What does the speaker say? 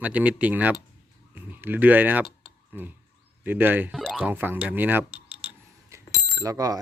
มันจะมีติ่งนะครับ หรือเดือยนะครับ หรือเดือยสองฝั่งแบบนี้นะครับ แล้วก็